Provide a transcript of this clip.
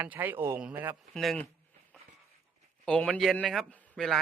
ใช้โอ่งนะครับหนึ่ง โอ่งมันเย็นนะครับ เวลา